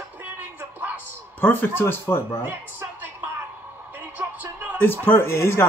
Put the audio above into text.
Perfect to his foot, bro. It's yeah, he's got.